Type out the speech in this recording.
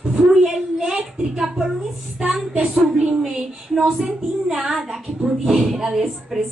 Fui eléctrica por un instante sublime, no sentí nada que pudiera despreciar.